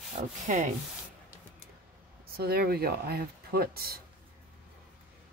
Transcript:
Okay, so there we go. I have put